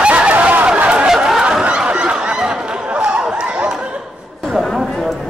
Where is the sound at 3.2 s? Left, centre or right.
Centre.